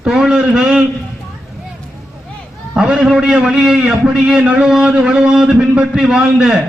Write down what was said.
தோழர்கள் அவர்களுடைய வழியை அப்படியே நழுவாது வழுவாது பின்பற்றி வாழ்ந்த.